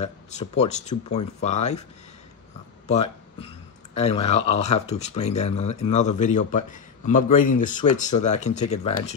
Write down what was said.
Supports 2.5, but anyway, I'll have to explain that in another video. But I'm upgrading the switch so that I can take advantage.